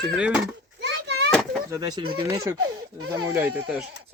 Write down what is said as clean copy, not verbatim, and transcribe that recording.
Гривень. За 10 годівничок замовляйте теж.